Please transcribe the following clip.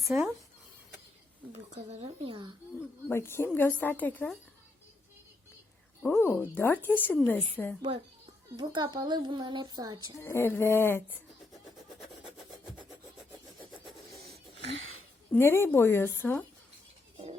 Bu kadarım ya. Bakayım, göster tekrar. Oo, 4 yaşındasın. Bak bu kapalı, bunların hepsi açık. Evet. Nereye boyuyorsun?